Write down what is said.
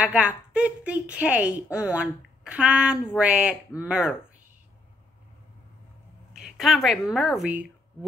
I got 50K on Conrad Murray. Conrad Murray.